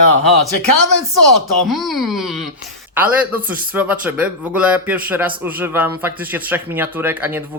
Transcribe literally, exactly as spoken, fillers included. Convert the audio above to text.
Aha, ciekawe, co to, hmm. Ale no cóż, zobaczymy. W ogóle pierwszy raz używam faktycznie trzech miniaturek, a nie dwóch.